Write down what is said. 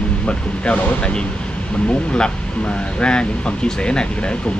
Mình cùng trao đổi, tại vì mình muốn lập mà ra những phần chia sẻ này thì để cùng.